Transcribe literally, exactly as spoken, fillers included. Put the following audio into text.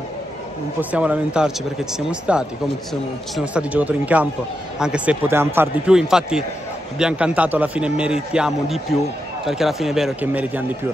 Non possiamo lamentarci perché ci siamo stati, come ci sono, ci sono stati giocatori in campo, anche se potevamo far di più. Infatti abbiamo cantato alla fine meritiamo di più, perché alla fine è vero che meritiamo di più.